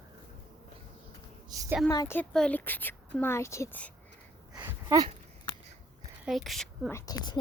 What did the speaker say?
İşte market böyle küçük bir market. Heh. Böyle küçük bir market.